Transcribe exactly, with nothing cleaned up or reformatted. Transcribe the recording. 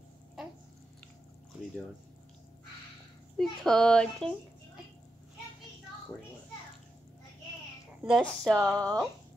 What are you doing? Recording. Recording what? The show.